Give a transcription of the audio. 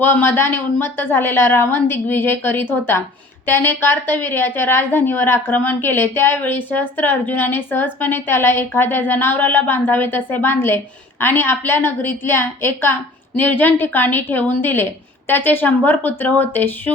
व मदाने उन्मत्त झालेला रावण दिग्विजय करीत होता. त्याने कार्तवीर्याच्या राजधानीवर आक्रमण केले. त्यावेळी सहस्त्रार्जुनाने सहजपणे त्याला एखाद्या जनावराला बांधावे तसे बांधले आणि आपल्या नगरीतल्या एका निर्जन ठिकाणी ठेवून दिले. त्याचे 100 पुत्र होते.